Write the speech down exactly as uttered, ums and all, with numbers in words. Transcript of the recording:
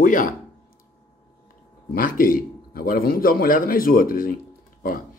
I A. Marquei. Agora vamos dar uma olhada nas outras, hein? Ó.